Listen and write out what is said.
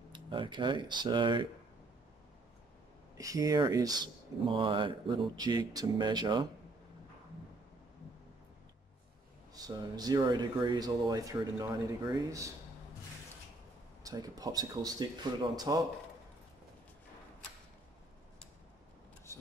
Okay, so here is my little jig to measure. So 0 degrees all the way through to 90 degrees. Take a popsicle stick, put it on top.